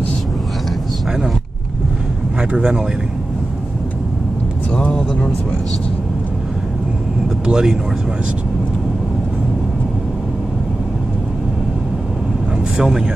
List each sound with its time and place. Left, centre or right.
2.5 s speech: centre
4.7 s a sound: centre
7.4 s speech: centre
12.7 s speech: centre